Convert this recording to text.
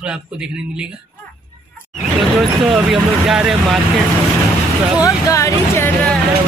थोड़ा आपको देखने मिलेगा। तो दोस्तों अभी हम लोग जा रहे हैं मार्केट। तो बहुत गाड़ी चल रहा है।